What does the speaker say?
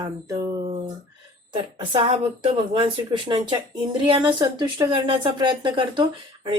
तर असा हा भक्त भगवान श्रीकृष्णांच्या इंद्रियांना संतुष्ट करण्याचा प्रयत्न करतो आणि.